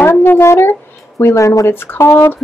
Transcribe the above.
The letter, we learn what it's called.